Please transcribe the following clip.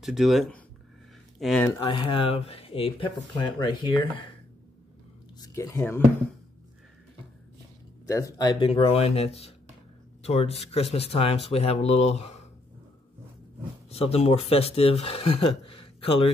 to do it. And I have a pepper plant right here. Let's get him. That I've been growing. It's towards Christmas time, so we have a little something more festive colors.